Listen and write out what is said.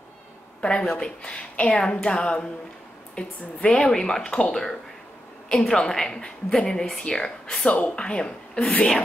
But I will be. And it's very much colder in Trondheim than it is here. So I am very